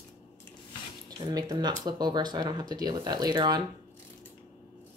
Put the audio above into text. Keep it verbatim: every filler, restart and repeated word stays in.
Trying to make them not flip over so I don't have to deal with that later on.